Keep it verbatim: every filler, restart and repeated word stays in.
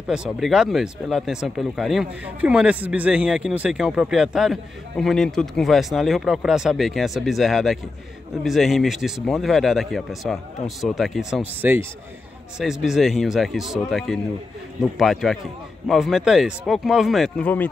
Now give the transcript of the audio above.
Pessoal, obrigado mesmo pela atenção, pelo carinho. Filmando esses bezerrinhos aqui, não sei quem é o proprietário. Os meninos tudo conversando ali, vou procurar saber quem é essa bezerrada aqui. O bezerrinho mestiço bom de verdade aqui, ó, pessoal. Estão soltos aqui, são seis. Seis bezerrinhos aqui soltos aqui no, no pátio aqui. O movimento é esse, pouco movimento, não vou mentir.